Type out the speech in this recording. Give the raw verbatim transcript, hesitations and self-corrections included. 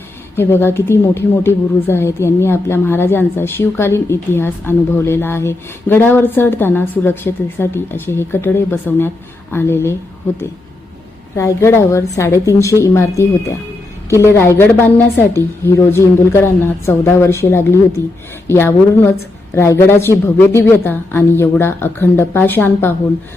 हे बघा, किती मोठी मोठी बुरुज आहेत. यांनी आपल्या महाराजांचा शिवकालीन इतिहास अनुभवलेला आहे. गडावर चढताना सुरक्षिततेसाठी असे हे कटडे बसवण्यात आलेले होते. रायगडावर साडेतीनशे इमारती होत्या. किल्ले रायगड बांधण्यासाठी हिरोजी इंदुलकरांना चौदा वर्षे लागली होती. यावरूनच रायगडाची भव्य दिव्यता आणि एवढा अखंड पाषाण पाहून.